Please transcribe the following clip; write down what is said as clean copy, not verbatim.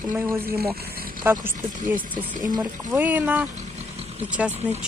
Ми його з'їмо. Також тут є ось і морквина, і часничок.